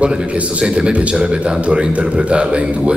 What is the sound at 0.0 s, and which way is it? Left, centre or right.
A man's voice, right.